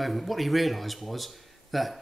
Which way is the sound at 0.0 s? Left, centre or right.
Centre.